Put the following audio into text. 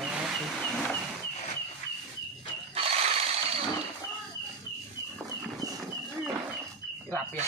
Rapi.